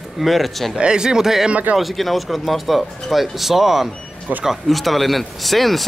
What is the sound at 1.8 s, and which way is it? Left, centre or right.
Speech, centre.